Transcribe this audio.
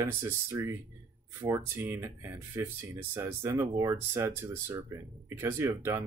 Genesis 3:14 and 15, it says, "Then the Lord said to the serpent, Because you have done